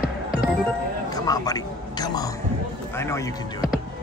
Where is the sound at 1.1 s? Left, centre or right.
Centre.